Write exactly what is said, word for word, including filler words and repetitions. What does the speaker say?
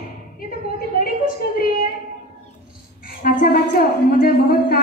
ये तो बहुत ही बड़ी खुशखबरी है। अच्छा बच्चों, मुझे बहुत काम।